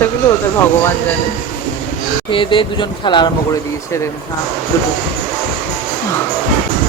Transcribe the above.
সেগুলো ওদের ভগবান জানে। খেয়ে দিয়ে দুজন খেলা আরম্ভ করে দিয়েছে। হ্যাঁ, দুটো।